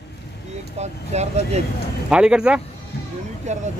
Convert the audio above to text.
ती एक पाच चार दाते आहेत. अलीकडचा? दोन्ही चार दाते.